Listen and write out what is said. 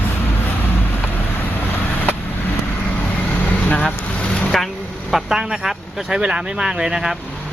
นะครับ การปรับตั้งนะครับ ก็ใช้เวลาไม่มากเลยนะครับ